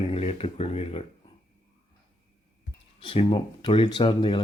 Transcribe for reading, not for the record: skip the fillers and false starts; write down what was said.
நீங்கள் ஏற்றுக்கொள்வீர்கள். சிம்மம், தொழில் சார்ந்த.